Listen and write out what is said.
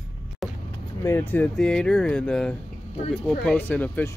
Made it to the theater, and we'll post an official.